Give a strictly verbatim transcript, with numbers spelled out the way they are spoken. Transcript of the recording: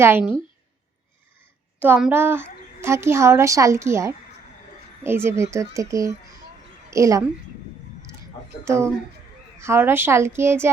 যায়নি। তো আমরা থাকি হাওড়া সালকিয়ায়। এই যে ভেতর থেকে এলাম। তো হাওড়া সালকিয়ায় যে।